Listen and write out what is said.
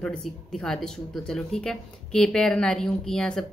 थोड़ी सी दिखा देसूं। तो चलो ठीक है, के पैरन आ रही हूँ कि यहाँ सब।